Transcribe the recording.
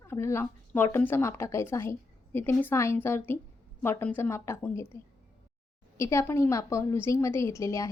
आपल्याला बॉटमचं माप टाकायचं आहे. तिथे मी 6 इंचावरती बॉटमचं माप टाकून घेते. इथे आपण ही मापं लुझिंगमध्ये घेतलेली आहे.